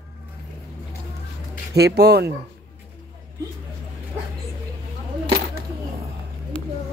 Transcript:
Hipon.